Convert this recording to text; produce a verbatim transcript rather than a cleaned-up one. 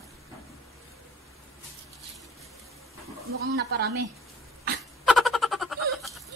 Mukhang naparami.